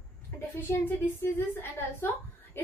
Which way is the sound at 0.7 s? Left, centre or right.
Left.